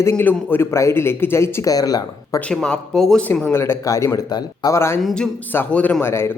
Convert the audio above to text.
ഏതെങ്കിലും ഒരു പ്രൈഡിലേക്ക് ജയിച്ചു കയറലാണ്. പക്ഷെ മാപ്പോഗോ സിംഹങ്ങളുടെ കാര്യമെടുത്താൽ അവർ അഞ്ചും സഹോദരന്മാരായിരുന്നു.